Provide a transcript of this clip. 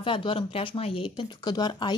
Avea doar în preajma ei, pentru că doar aici.